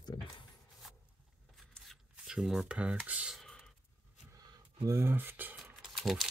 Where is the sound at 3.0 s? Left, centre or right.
Right.